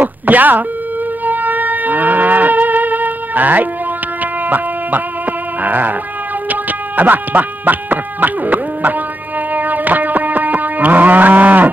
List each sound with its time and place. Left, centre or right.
0.0 s beep: right
1.2 s livestock: right
5.6 s a sound: right
9.5 s cattle: right